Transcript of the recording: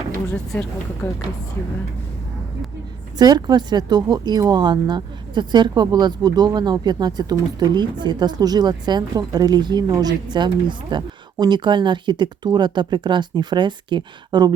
Боже, церква какая красивая. Церква святого Іоанна. Ця церква була збудована у 15 столітті та служила центром релігійного життя міста. Унікальна архітектура та прекрасні фрески роблять